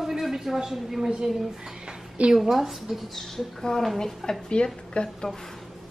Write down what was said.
Вы любите вашу любимую зелень. И у вас будет шикарный обед готов.